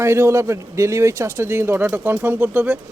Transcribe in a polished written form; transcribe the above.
বাইরে হলে আপনার ডেলিভারি চার্জটা দিয়ে কিন্তু অর্ডারটা কনফার্ম করতে হবে।